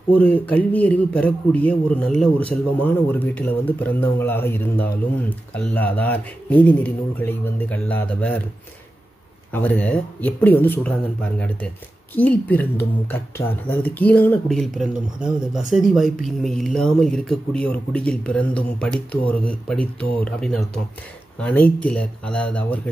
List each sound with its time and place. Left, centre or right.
0.1 s speech: centre
9.5 s speech: centre
13.7 s speech: centre